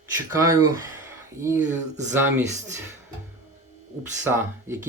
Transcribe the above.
Чекаю, і замість упса, який